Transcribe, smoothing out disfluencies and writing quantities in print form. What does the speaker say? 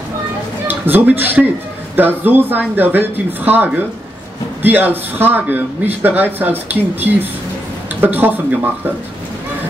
Somit steht das So-Sein der Welt in Frage, die als Frage mich bereits als Kind tief betroffen gemacht hat.